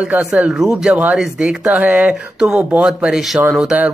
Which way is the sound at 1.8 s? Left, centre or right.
Right.